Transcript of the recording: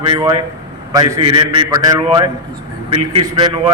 હોય, ભાઈ શ્રી હિરેનભાઈ પટેલ હોય, બિલકિસબેન હોય.